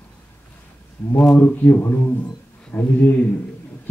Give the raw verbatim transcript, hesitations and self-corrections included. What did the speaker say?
म अरू के भनौँ, हामीले।